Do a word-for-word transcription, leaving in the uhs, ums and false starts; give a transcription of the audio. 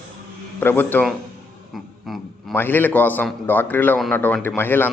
ప్రభుత్వం మహిళల కోసం, డ్వాక్రాలో ఉన్నటువంటి మహిళ.